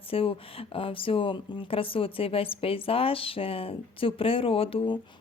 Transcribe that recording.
Цю всю красу, цей весь пейзаж, цю природу.